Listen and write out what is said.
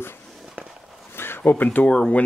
Open door, window.